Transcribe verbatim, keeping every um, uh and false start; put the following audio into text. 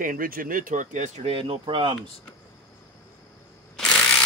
And Rigid Mid-Torque yesterday had no problems.